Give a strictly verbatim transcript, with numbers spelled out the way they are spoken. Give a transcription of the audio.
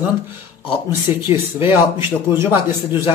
altmış sekiz veya altmış dokuzuncu maddesi düzenlenir.